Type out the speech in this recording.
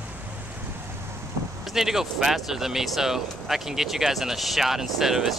Just need to go faster than me so I can get you guys in a shot instead of it's